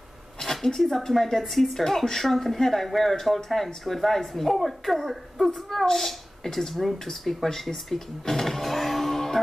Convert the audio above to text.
It is up to my dead sister, whose shrunken head I wear at all times, to advise me. Oh my God, the smell! Shh! It is rude to speak while she is speaking.